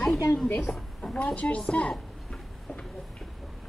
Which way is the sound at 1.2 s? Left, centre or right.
Left.